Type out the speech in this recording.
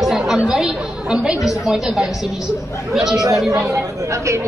I'm very disappointed by your service, which is very wrong. Okay.